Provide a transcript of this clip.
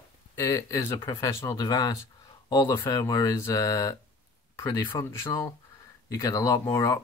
It is a professional device. All the firmware is pretty functional. You get a lot more